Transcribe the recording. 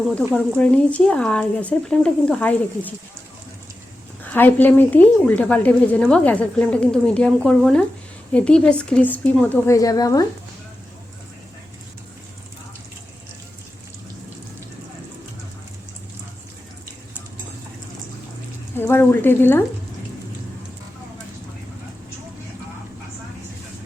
মতো গরম করে নিয়েছি, আর গ্যাসের ফ্লেমটা কিন্তু হাই রেখেছি। হাই ফ্লেমেতেই উল্টে পাল্টে ভেজে নেবো। গ্যাসের ফ্লেমটা কিন্তু মিডিয়াম করব না, এতেই বেশ ক্রিস্পি মতো হয়ে যাবে আমার। একবার উল্টে দিলাম।